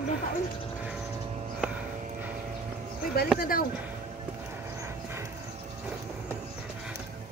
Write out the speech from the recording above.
Uy, balik na daw.